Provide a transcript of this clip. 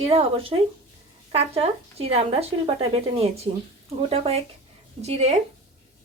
জিরা অবশ্যই কাঁচা জিরা আমরা শিলপাটায় বেটে নিয়েছি। গোটা কয়েক জিরে।